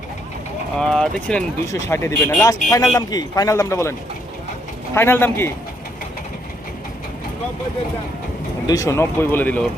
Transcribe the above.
দেখছিলেন 260-এ দিবেন না। লাস্ট ফাইনাল দাম কি? ফাইনাল দামটা বলেন, ফাইনাল দাম কি? 290 বলে দিল।